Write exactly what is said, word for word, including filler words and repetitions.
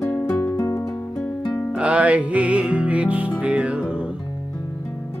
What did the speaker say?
I hear it still.